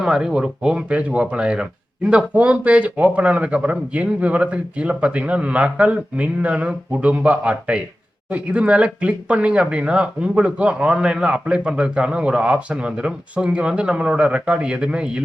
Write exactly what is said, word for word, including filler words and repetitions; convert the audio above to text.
மாதிரி ஒரு home page open ஆயிரும். இந்த home page open ஆனதுக்கு அப்புறம் என் விவரத்துக்கு கீழே பார்த்தீங்கன்னா நகல் மின்னணு குடும்ப அட்டை. ஸோ இது மேலே கிளிக் பண்ணீங்க அப்படின்னா உங்களுக்கு ஆன்லைனில் அப்ளை பண்ணுறதுக்கான ஒரு ஆப்ஷன் வந்துடும். ஸோ இங்கே வந்து நம்மளோட ரெக்கார்டு எதுவுமே இல்லை.